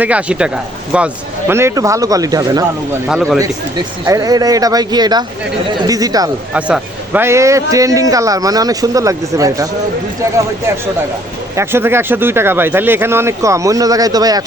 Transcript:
থেকে 80 টাকা গজ, মানে একটু ভালো কোয়ালিটি হবে না? ভালো কোয়ালিটি। এটা ভাই কি এটা ডিজিটাল? আচ্ছা ভাই, এ ট্রেন্ডিং কালার, মানে অনেক সুন্দর লাগতেছে ভাই এটা। 102 টাকা হইতে 100 টাকা। 100 থেকে 102 টাকা ভাই, তাহলে এখানে অনেক কম, অন্য জায়গায় তো ভাই।